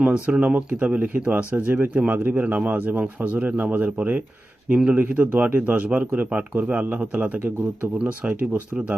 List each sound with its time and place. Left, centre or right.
0.0 s speech: centre